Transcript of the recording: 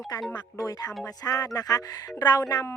การหมักโดยธรรมชาตินะคะ เรานำ